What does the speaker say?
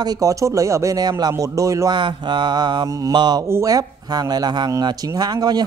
Bác ấy có chốt lấy ở bên em là một đôi loa MUF, hàng này là hàng chính hãng các bác nhé.